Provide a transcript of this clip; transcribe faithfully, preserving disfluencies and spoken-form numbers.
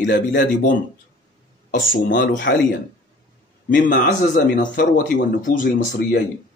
إلى بلاد بونت، الصومال حاليا، مما عزز من الثروة والنفوذ المصريين.